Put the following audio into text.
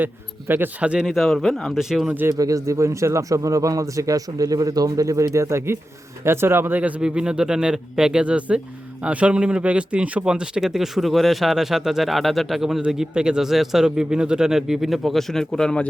Package সাজিয়ে নিতে পারবেন। আমরা সেই অনুযায়ী প্যাকেজ দিব ইনশাল্লাহ। সম্পূর্ণ বাংলাদেশে ক্যাশ অন ডেলিভারিতে হোম ডেলিভারি দেওয়া থাকি। এছাড়া আমাদের কাছে বিভিন্ন ধরনের প্যাকেজ আছে। সর্বনিম্ন প্যাকেজ 350 টাকা থেকে শুরু করে 7,500, 8,000 টাকা পর্যন্ত গিফট প্যাকেজ আছে। এছাড়াও বিভিন্ন ধরনের বিভিন্ন প্রকাশনের কোরআন মাজিদ।